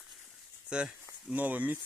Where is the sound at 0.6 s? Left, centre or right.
Centre.